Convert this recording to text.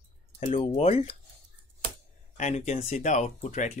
Hello world, and you can see the output rightly.